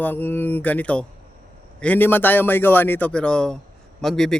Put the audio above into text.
Ganito. Eh, hindi man tayo may gawa nito pero magbibigay.